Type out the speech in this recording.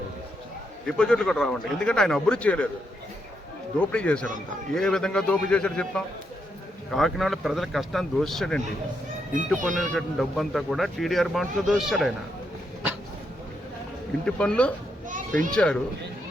డిపాజిట్లు కూడా రావండి. ఎందుకంటే ఆయన అభివృద్ధి చేయలేదు, దోపిడీ చేశాడంతా. ఏ విధంగా దోపిడీ చేశాడు చెప్తాం. కాకినాడ ప్రజల కష్టాన్ని దోషాడండి. ఇంటి పన్నులు కట్టిన డబ్బంతా కూడా టీడీఆర్ బాండ్స్లో దోషాడు ఆయన. ఇంటి పన్నులు పెంచారు.